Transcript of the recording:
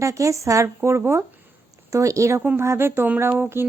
Serve করব। তো এরকমভাবে তোমরাও কিন্তু।